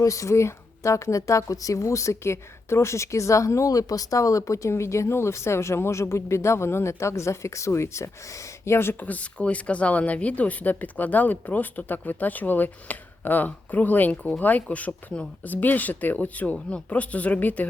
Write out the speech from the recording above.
Ось ви так, не так, оці вусики трошечки загнули, поставили, потім відігнули, все вже може бути біда, воно не так зафіксується. Я вже колись казала на відео, сюди підкладали, просто так витачували кругленьку гайку, щоб, ну, збільшити оцю, ну, просто зробити.